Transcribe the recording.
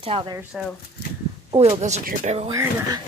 Towel there so oil doesn't drip everywhere.